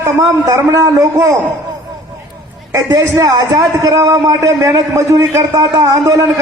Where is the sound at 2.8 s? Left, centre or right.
Right.